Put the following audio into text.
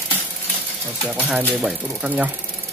Nó sẽ có 27 tốc độ khác nhau.